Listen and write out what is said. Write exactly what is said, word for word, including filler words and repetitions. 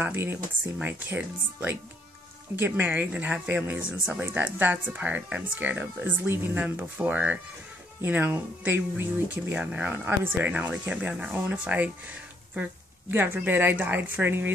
Not being able to see my kids, like, get married and have families and stuff like that. That's the part I'm scared of, is leaving them before, you know, they really can be on their own. Obviously, right now they can't be on their own. If I, for God forbid, I died for any reason.